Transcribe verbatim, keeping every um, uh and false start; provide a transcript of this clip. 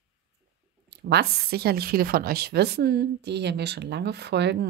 Was sicherlich viele von euch wissen, die hier mir schon lange folgen.